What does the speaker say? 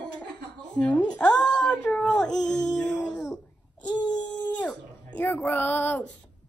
See me? Oh, drool. Ew. Ew. You're gross.